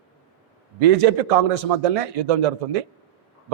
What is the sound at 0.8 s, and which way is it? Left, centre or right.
A man's voice, right.